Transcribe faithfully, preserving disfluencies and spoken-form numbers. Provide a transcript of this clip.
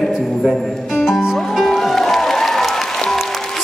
To Venue.